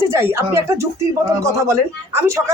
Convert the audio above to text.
যাই, আপনি একটা যুক্তির মতন কথা বলেন। আমি সকাল।